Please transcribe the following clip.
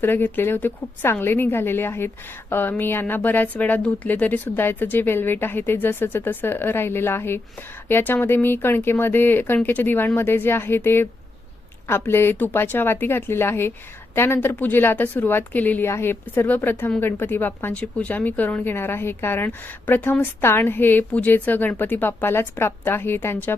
घेतलेले होते, खूप चांगले निघालेले आहेत. मी यांना बऱ्याच वेळा धुतले तरी सुद्धा याचं जे वेल्वेट आहे ते जसंच तसं राहिलेलं आहे. याच्यामध्ये मी कणकेच्या दिवाणमध्ये जे आहे ते आपले तुपाच्या वाती घातलेल्या आहे. त्यानंतर पूजेला आता सुरुवात केलेली आहे. सर्वप्रथम गणपती बाप्पांची पूजा मी करून घेणार आहे, कारण प्रथम स्थान हे पूजेचं गणपती बाप्पालाच प्राप्त आहे. त्यांच्या.